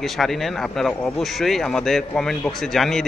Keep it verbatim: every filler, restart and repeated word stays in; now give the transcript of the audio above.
শাড়ি নেন আপনারা অবশ্যই আমাদের কমেন্ট বক্সে জানিয়ে।